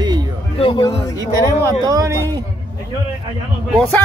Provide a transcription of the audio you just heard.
Y tenemos a Tony. Gozando.